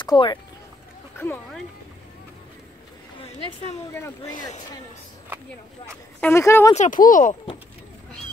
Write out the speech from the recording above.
Court. Oh, come on. All right, next time we're gonna bring our tennis, rackets. And we could have went to the pool.